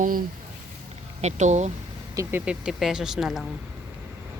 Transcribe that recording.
Ito, tig 50 pesos na lang.